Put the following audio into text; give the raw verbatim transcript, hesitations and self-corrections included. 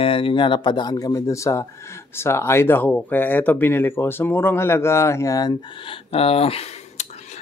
Yun nga, napadaan kami dun sa sa Idaho. Kaya eto binili ko sa murang halaga. Yan. Uh,